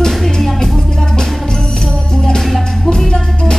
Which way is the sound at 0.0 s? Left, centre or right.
Centre.